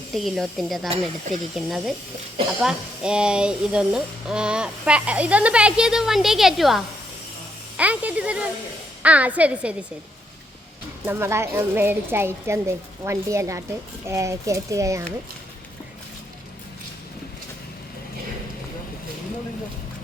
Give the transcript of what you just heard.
8 കിലോത്തിന്റെതാണ് എടുത്തിരിക്കുന്നത്. അപ്പം ഇതൊന്ന് പാക്ക് ചെയ്ത് വണ്ടിയെ കയറ്റുവാ? കയറ്റി തരുമോ? ആ, ശരി ശരി ശരി. നമ്മുടെ മേടിച്ച ഐറ്റം ദേ വണ്ടിയെല്ലാട്ട് കയറ്റുകയാണ്.